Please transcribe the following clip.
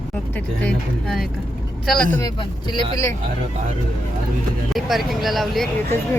बघते तिथे आहे का. चला तुम्ही पण चिले पिले. पार्किंगला लावली. इथेच.